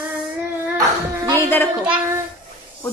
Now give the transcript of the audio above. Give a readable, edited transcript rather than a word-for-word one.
ये इधर रखो।